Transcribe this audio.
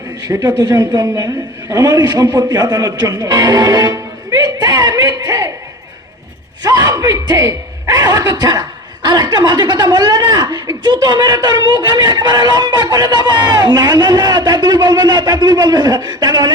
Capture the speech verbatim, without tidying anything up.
সেটা তো জানতাম না। আমারই সম্পত্তি হাতানোর জন্য। মিথ্যে, মিথ্যে, সব মিথ্যে। এই হত ছাড়া আর একটা বাজে কথা বললে না, জুতো মেরে তোর মুখ আমি একেবারে লম্বা করে দেবো। না না না, তা তুমি বলবে না, তা তুমি বলবে না। তাহলে।